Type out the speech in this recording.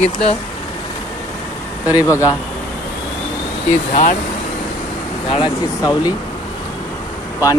बघितलं तरी बघा, ते झाड, झाडाची सावली, पाणी.